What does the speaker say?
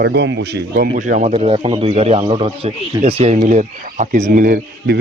গম ভুসি আমাদের এখনো 2 গাড়ি আনলোড হচ্ছে, এসিআই মিলের, আকিজ মিলের।